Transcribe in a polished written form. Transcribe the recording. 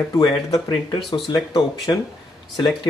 Have to add the printer, so select the option, select